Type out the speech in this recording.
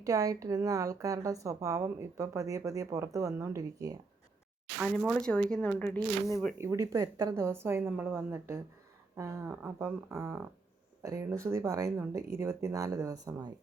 ആയിട്ടിരുന്ന ആൾക്കാരുടെ സ്വഭാവം ഇപ്പോൾ പതിയെ പതിയെ പുറത്ത് വന്നുകൊണ്ടിരിക്കുകയാണ്. അനുമോള് ചോദിക്കുന്നുണ്ട്, ഡി ഇന്ന് ഇവിടെ ഇപ്പോൾ എത്ര ദിവസമായി നമ്മൾ വന്നിട്ട്? അപ്പം രേണുസുധി പറയുന്നുണ്ട് 24 ദിവസമായി.